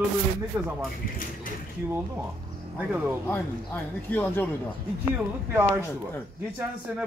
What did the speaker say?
Ne kadar zaman diktiniz bunu? 2 yıl oldu mu? Ne kadar oldu? Aynen. 2 yıl önce oluyor daha. 2 yıllık bir ağaçtı bu. Evet. Geçen sene.